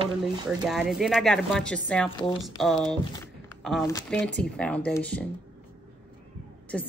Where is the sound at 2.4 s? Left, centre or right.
Centre.